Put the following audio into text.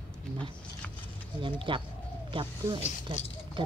เห็นไหม พยายามจับด้วยจับ